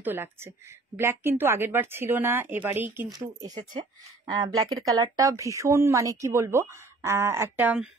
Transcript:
তো লাগছে। ব্ল্যাক কিন্তু আগের বার ছিল না, এবারেই কিন্তু এসেছে। ব্ল্যাকের কালারটা ভীষণ, মানে কি বলবো, একটা।